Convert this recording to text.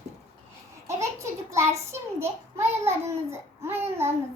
Evet çocuklar, şimdi mayolarınızı.